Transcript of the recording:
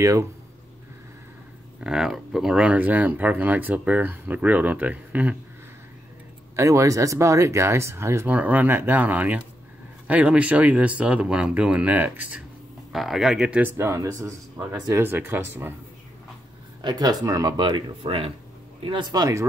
Put my runners in, parking lights up there. Look real, don't they? Anyways, that's about it, guys. I just want to run that down on you. Hey, let me show you this other one I'm doing next. I got to get this done. This is, like I said, this is a customer. A customer, my buddy, a friend. You know, it's funny. He's